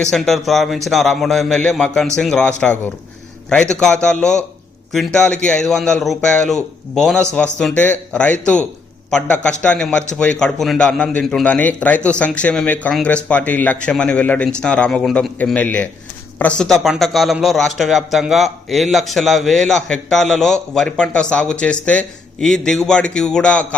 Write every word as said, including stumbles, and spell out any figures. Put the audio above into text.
Centre ప్రారంభించిన Ramagundam MLA Makkhan Singh Raj Thakur. రైతు ఖాతాల్లో క్వింటాల్కి ఐదు వందల రూపాయలు బోనస్ వస్తుంటే రైతు పడ్డ కష్టాన్ని మర్చిపోయి కడుపు నిండా అన్నం తింటుండని, రైతు సంక్షేమమే కాంగ్రెస్ పార్టీ లక్ష్యమని వెల్లడించిన రామగుండం ఎమ్మెల్యే. ప్రస్తుత పంట కాలంలో రాష్ట్ర వ్యాప్తంగా ఏడు లక్షల వేల హెక్టార్లలో వరి పంట సాగు చేస్తే ఈ దిగుబడికి కూడా.